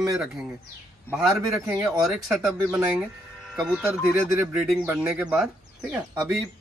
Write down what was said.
में रखेंगे, बाहर भी रखेंगे और एक सेटअप भी बनाएंगे। कबूतर धीरे धीरे ब्रीडिंग बढ़ने के बाद, ठीक है। अभी।